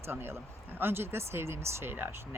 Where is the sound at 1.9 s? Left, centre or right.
Right.